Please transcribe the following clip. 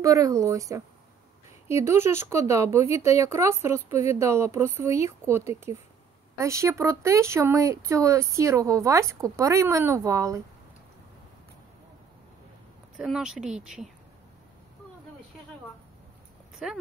Збереглося. І дуже шкода, бо Віта якраз розповідала про своїх котиків. А ще про те, що ми цього сірого Ваську перейменували. Це наш Річі. О, диви, ще жива. Це